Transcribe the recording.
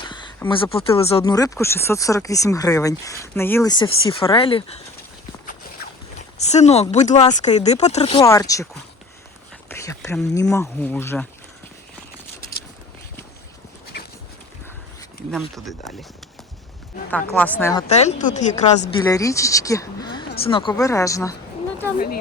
Ми заплатили за одну рибку 648 гривень. Наїлися всі форелі. Синок, будь ласка, йди по тротуарчику. Я прям не можу вже. Йдемо туди далі. Так, класний готель тут якраз біля річечки. Синок, обережно. Ну там.